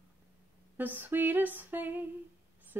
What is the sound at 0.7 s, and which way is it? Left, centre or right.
Humming, right.